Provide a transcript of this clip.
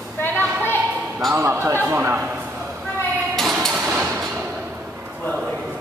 Fan out quick. No, I'm not. Come on now.